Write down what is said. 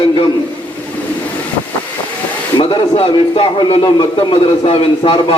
மதரசா மிஃப்தாஹுல் உலூம் மக்தப் மதரசாவின் சார்பாக.